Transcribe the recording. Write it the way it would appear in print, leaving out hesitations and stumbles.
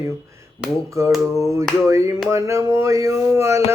મુખડું જોઈ મન મોયું.